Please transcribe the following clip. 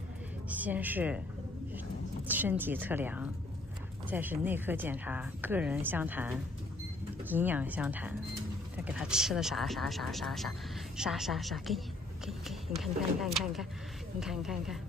先是身体测量，再是内科检查、个人相谈、营养相谈，再给他吃的啥啥啥啥啥啥啥啥，给你给你给你，你看你看你看你看你看你看你看你看。